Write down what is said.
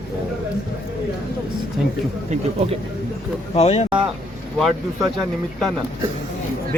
Thank you, thank you. Okay. वाढदिवसाच्या निमित्तानं.